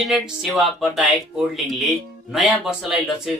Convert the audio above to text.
Internet सेवा प्रदायक कोडलिङले नयाँ वर्षलाई लक्षित।